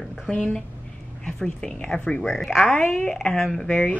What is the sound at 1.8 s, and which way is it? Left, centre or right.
Speech, centre.